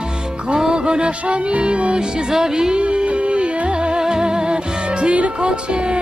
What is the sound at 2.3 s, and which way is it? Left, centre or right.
Music, right.